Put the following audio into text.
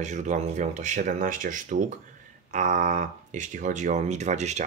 Źródła mówią to 17 sztuk, a jeśli chodzi o Mi-20